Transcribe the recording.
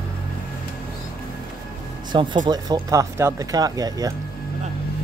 It's on public footpath, Dad, they can't get you.